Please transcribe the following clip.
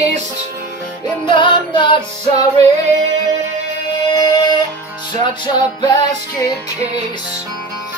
And I'm not sorry. Such a basket case.